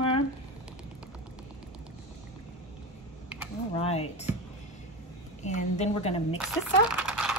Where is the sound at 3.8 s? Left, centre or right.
Centre.